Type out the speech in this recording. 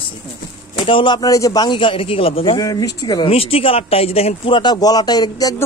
এটা হলো আপনার এই যে বাঙ্গি, এটা কি কালার দাদা? মিষ্টি কালার। মিষ্টি কালারটা। এই যে দেখেন পুরাটা গলাটা একদম।